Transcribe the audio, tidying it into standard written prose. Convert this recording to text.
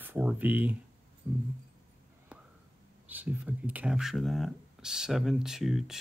4V. See if I can capture that. 722.